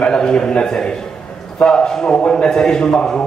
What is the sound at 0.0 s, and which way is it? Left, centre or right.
A man's voice, centre.